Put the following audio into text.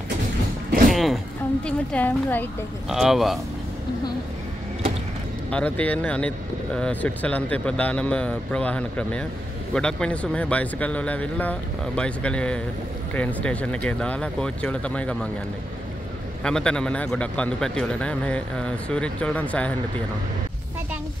අන්තිම tram ride එක. ආවා. අර තියෙන්නේ අනිත් ස්විට්සර්ලන්තයේ ප්‍රධානම ප්‍රවාහන ක්‍රමය. ගොඩක් මිනිස්සු මෙහෙ බයිසිකල් වල ඇවිල්ලා බයිසිකලේ ට්‍රේන් ස්ටේෂන් එකේ දාලා කෝච්චි වල තමයි ගමන් යන්නේ. හැමතැනම නෑ, ගොඩක් කඳු පැති වල නෑ. මේ සූරිච් වල නම් සෑහෙන්න තියෙනවා. Thank.